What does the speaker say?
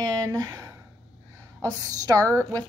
And I'll start with